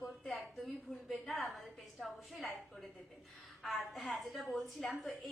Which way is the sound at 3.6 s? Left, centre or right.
Centre.